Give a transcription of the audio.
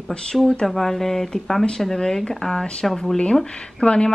פשוט, אבל טיפה משדרג השרוולים. כבר.